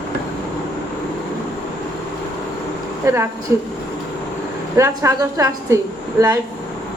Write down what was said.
রাখছি, রাত 10:30 আসছি লাইভ।